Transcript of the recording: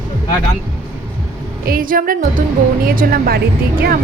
হ্যাঁ, ডান। এই যে আমরা নতুন বউ নিয়ে চললাম বাড়ির দিকে।